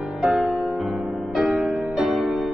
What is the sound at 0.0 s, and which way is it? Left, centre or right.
Music, centre.